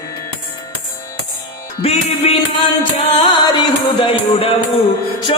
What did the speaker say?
BB Nanchari హృదయుడవు.